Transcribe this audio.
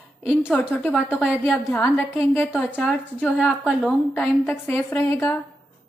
इन छोटी छोटी बातों का यदि आप ध्यान रखेंगे तो अचार जो है आपका लॉन्ग टाइम तक सेफ रहेगा।